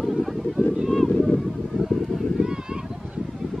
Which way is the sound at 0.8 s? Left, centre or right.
Centre.